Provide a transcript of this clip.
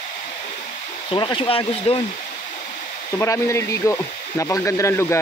So malakas yung agos doon. So maraming naliligo. Napakaganda ng lugar.